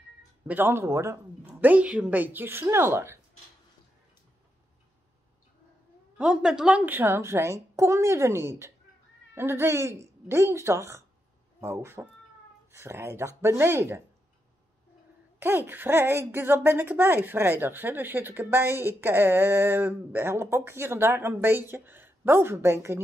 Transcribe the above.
Met andere woorden, wees een beetje sneller. Want met langzaam zijn kom je er niet. En dat deed ik dinsdag boven, vrijdag beneden. Kijk, dan ben ik erbij vrijdags, hè. Daar zit ik erbij. Ik help ook hier en daar een beetje. Boven ben ik er niet.